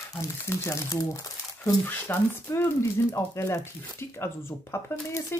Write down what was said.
Das sind ja so 5 Stanzbögen, die sind auch relativ dick, also so pappemäßig.